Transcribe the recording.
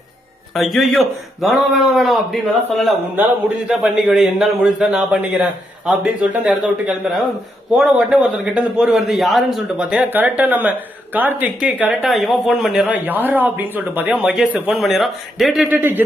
ஐயோ வேணாம் வேணாம் வேணாம் அப்படின்னு எல்லாம் சொல்லல, உன்னால முடிஞ்சுதான் பண்ணிக்க, என்னால முடிஞ்சுதான் நான் பண்ணிக்கிறேன் அப்படின்னு சொல்லிட்டு அந்த இடத்த விட்டு கிளம்புறாங்க. போன உடனே ஒருத்தர் கிட்ட இருந்து போர் வருது. யாருன்னு சொல்லிட்டு பாத்தீங்கன்னா கரெக்டா நம்ம கார்த்திக்கு கரெக்டா இவன் போன் பண்ணிடுறான். யாரா அப்படின்னு சொல்லிட்டு பாத்தீங்கன்னா மகேஷ் போன் பண்ணிடுறான். டே டே டே.